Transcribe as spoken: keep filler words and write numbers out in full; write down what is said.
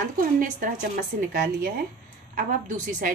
चांद को हमने इस तरह चम्मच से निकाल लिया है। अब आप दूसरी साइड।